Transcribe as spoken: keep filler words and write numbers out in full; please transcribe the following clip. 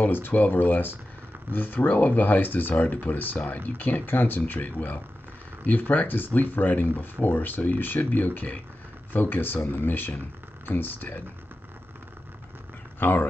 Is twelve or less. The thrill of the heist is hard to put aside. You can't concentrate well. You've practiced leaf riding before, so you should be okay. Focus on the mission instead. All right.